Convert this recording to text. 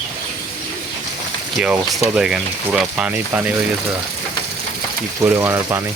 কি অবস্থা দেখেন, পুরো পানি পানি হয়ে গেছে, কি পরিমাণের পানি।